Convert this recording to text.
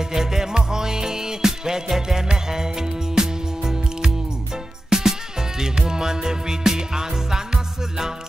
The woman every day as a hustler.